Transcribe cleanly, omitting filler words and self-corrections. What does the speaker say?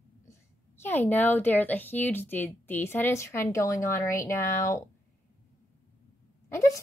Yeah, I know there's a huge Descendants trend going on right now. And just